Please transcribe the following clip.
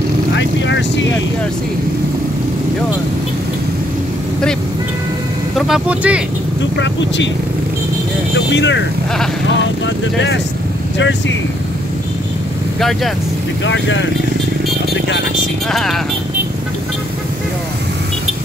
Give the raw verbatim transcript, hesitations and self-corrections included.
I P R C. I P R C. Yun. Trip. Tropa Pucci. Tupra Pucci. Yeah. The winner of uh, the Jersey. Best jersey. Guardians. The Guardians of the Galaxy. Yun.